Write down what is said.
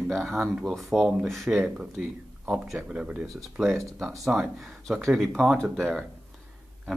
Their hand will form the shape of the object, whatever it is that's placed at that side. So clearly part of their